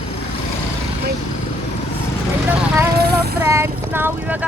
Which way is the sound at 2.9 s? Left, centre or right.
Right.